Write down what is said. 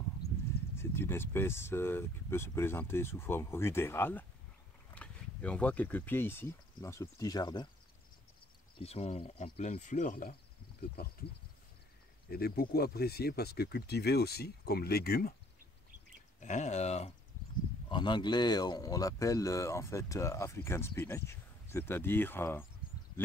C'est une espèce qui peut se présenter sous forme rudérale. Et on voit quelques pieds ici, dans ce petit jardin, qui sont en pleine fleur là, un peu partout. Elle est beaucoup appréciée parce que cultivée aussi comme légume. En anglais, on l'appelle en fait African spinach, c'est-à-dire.